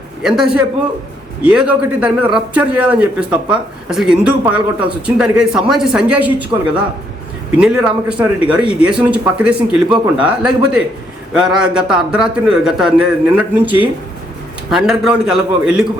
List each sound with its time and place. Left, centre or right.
0.2 s a man's voice: centre
7.6 s a man's voice: centre